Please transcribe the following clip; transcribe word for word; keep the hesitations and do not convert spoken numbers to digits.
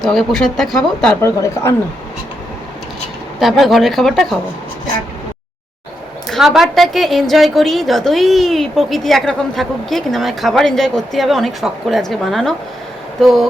তো আগে প্রসাদটা খাবো, তারপর ঘরে আর না, তারপর ঘরের খাবারটা খাবো। খাবারটাকে এনজয় করি, যতই প্রকৃতি একরকম থাকুক গিয়ে, কিন্তু আমার খাবার এনজয় করতে হবে। অনেক শখ করে আজকে বানানো। তো।